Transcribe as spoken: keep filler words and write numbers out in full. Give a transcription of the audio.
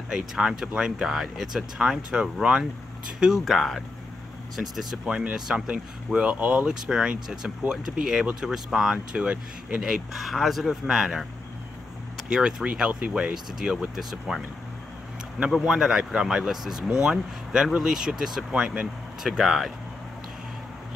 A time to blame God. It's a time to run to God. Since disappointment is something we'll all experience, it's important to be able to respond to it in a positive manner. Here are three healthy ways to deal with disappointment. Number one that I put on my list is mourn, then release your disappointment to God.